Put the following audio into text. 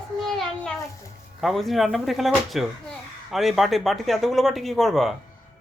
রান্নাবাটি। কাগজ নিয়ে রান্নাবাটি খেলা করছো? হ্যাঁ। আর এই বাটিতে এতগুলো বাটি কি করবা?